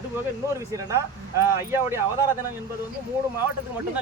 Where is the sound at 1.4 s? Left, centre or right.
Centre.